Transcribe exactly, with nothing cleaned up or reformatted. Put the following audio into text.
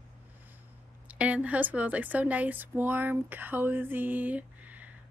And the house feels like so nice, warm, cozy.